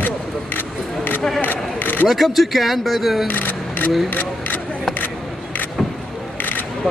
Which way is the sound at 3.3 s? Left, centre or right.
Left.